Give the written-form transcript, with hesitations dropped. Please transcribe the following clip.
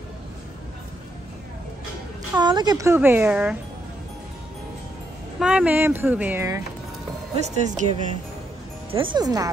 Oh, look at Pooh Bear. My man Pooh Bear. What's this giving? This is not